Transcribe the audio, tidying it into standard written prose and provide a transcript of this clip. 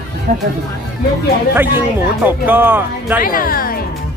ถ้ายิงหมูตกก็ได้เลย เลย